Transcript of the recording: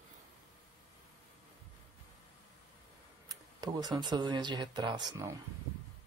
Tô gostando dessas linhas de retraço, não.